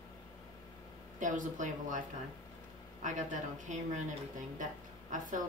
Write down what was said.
That was the play of a lifetime. I got that on camera and everything. That I fell.